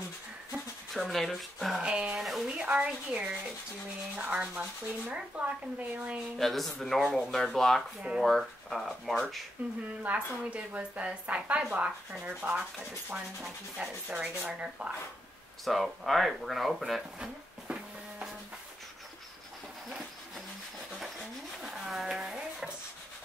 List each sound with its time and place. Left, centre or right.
0.9 s speech: centre
1.8 s sanding: centre
2.1 s speech: centre
2.4 s speech: centre
2.8 s sanding: centre
4.2 s speech: centre
6.3 s speech: centre
9.6 s speech: right
15.6 s speech: centre
17.7 s a sound: centre
21.0 s stir: centre